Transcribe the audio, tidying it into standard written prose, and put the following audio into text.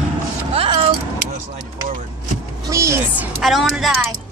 Uh-oh. I'm going to slide you forward. Please. Okay. I don't want to die.